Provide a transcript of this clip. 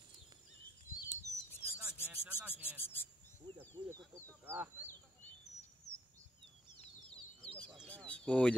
É da gente, é da gente. Cuida, cuida que eu tô pro carro. Cuida.